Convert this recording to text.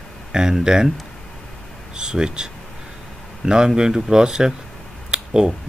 and then switch. Now I'm going to cross check. Oh,